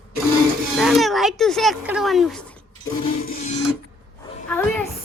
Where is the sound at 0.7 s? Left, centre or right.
Centre.